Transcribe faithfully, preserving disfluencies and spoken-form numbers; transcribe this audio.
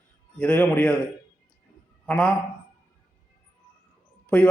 எதுவே முடியாது. ஆனால். பொய்.